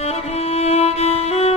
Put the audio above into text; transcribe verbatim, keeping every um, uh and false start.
(no speech)